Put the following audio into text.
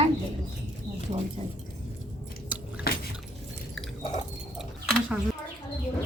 জল চাই। আমার শাশুড়ি।